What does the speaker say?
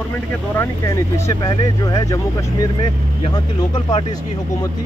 Government के दौरान ही कहनी थी। इससे पहले जो है जम्मू कश्मीर में यहाँ की लोकल पार्टीज़ की हुकूमत थी।